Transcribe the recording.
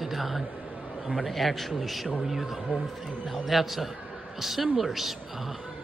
On. I'm going to actually show you the whole thing. Now that's a similar